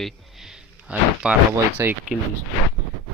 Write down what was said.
आणि पाराबाईचा एक किल दिसतोय.